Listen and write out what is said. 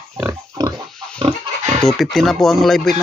250 na po ang live weight.